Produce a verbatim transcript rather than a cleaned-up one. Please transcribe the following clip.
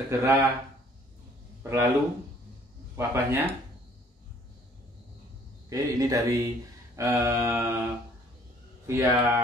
Segera berlalu wabahnya. Oke, ini dari eh, via.